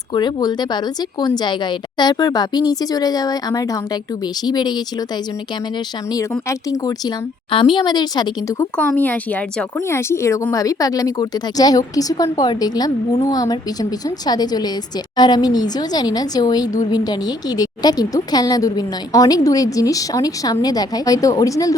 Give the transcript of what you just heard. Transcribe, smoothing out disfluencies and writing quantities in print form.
করে বলতে পারো যে কোন জায়গা এটা। তারপর বাপি নিচে চলে যাওয়ায় আমার ঢংটা একটু বেশি বেড়ে গেছিলো, তাই জন্য ক্যামেরার সামনে এরকম অ্যাক্টিং করছিলাম। আমি আমাদের ছাদে কিন্তু খুব কমই আসি, আর যখনই আসি এরকমভাবেই পাগলামি করতে থাকি। যাই হোক, কিছুক্ষণ পর দেখলাম বুনু আমার পিছন পিছন ছাদে চলে এসেছে, আর আমি নিজেও জানি না যে ও এই দূরবীনটা নিয়ে কি দেখ। এটা কিন্তু খেলনা দূরবীন নয়, অনেক দূরের জিনিস অনেক সামনে দেখায়, হয়তো অরিজিনাল।